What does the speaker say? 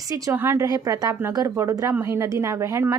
ચૌહાણ રહે પ્રતાપનગર, વડોદરા, મહી નદીના વહેણમાં.